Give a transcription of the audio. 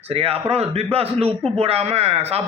சரியா? அப்புறம் big pass வந்து உப்பு போடாமல் சாப்பாடு.